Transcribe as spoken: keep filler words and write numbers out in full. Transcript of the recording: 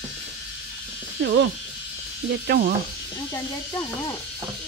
Ừ, giờ trong hả? Ăn cho giờ trong hả?